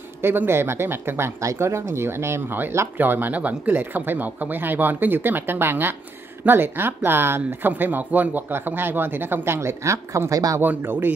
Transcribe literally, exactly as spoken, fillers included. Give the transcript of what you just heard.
Cái vấn đề mà cái mạch cân bằng, tại có rất là nhiều anh em hỏi lắp rồi mà nó vẫn cứ lệch không phẩy một, không phẩy hai vôn. Có nhiều cái mạch cân bằng á, nó lệch áp là không phẩy một vôn hoặc là không phẩy hai vôn thì nó không căng, lệch áp không phẩy ba vôn đủ đi.